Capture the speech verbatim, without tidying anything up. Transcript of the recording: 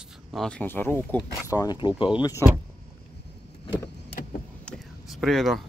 Naslon za ruku, stanje klupe odlično. Sprijeda.